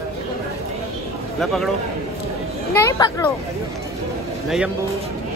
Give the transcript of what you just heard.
ले पकड़ो। नहीं पकड़ो। नहीं अम्बू।